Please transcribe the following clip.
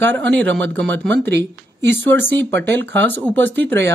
અને રમતગમત મંત્રી ઈશ્વરસિંહ પટેલ ખાસ ઉપસ્થિત રહ્યા.